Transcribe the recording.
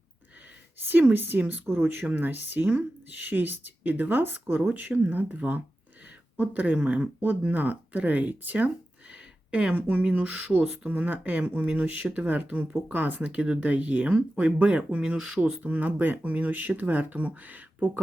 7 і 7 скорочуємо на 7, 6 і 2 скорочуємо на 2. Отримаємо 1 третя. М у мінус шостому на m у мінус четвертому показники додаємо. Ой, b у мінус шостому на b у мінус четвертому.